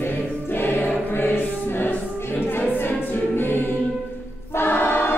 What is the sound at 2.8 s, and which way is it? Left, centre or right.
Choir, left.